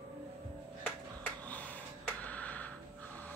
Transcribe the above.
(no speech)